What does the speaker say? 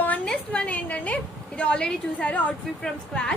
Next one ఏంటంటే ఇది already చూసారు, outfit from scratch.